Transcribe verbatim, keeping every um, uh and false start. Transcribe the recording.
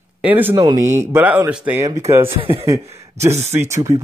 And it's no need, but I understand because just to see two people.